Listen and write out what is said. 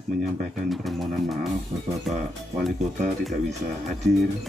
Menyampaikan permohonan maaf Bapak Wali Kota tidak bisa hadir.